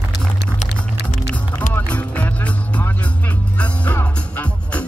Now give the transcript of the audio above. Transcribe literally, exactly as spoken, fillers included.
Come on, you dancers, on your feet. Let's go.